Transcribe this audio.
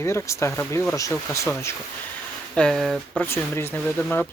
Вірекс та граблів розшивка сонечко. Працюємо різними видами.